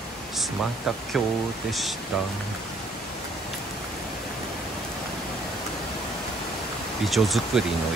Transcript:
寸又峡でした。美女作りの。